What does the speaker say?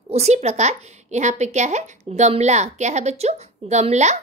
उसी प्रकार यहाँ पे क्या है? गमला। क्या है बच्चों? गमला।